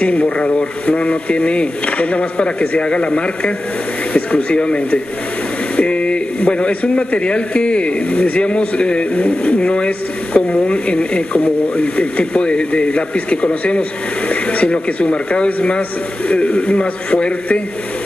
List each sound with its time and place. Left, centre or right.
0.0 s a man's voice: left